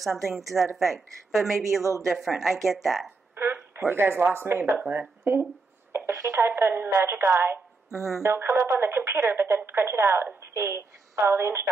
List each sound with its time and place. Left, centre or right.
0.0 s speech: centre
1.6 s a woman's voice: right
2.0 s speech: centre
3.3 s speech: right
5.2 s a woman's voice: right